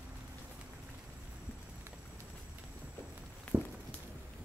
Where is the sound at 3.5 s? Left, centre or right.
Right.